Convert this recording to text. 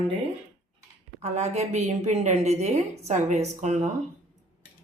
అండి. అలాగే బియ్యం పిండి అండి, ఇది సగం వేసుకుందాం.